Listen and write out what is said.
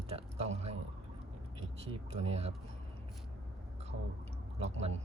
จะต้องให้ ไอ้คีบตัวนี้ครับ เข้าล็อกมัน